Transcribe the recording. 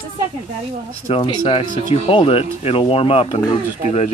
Still in the sack. So if you hold it, it'll warm up and it'll just be ready.